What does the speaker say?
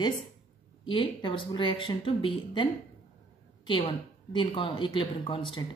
A reversible reaction to B, then K1 దీని equilibrium constant.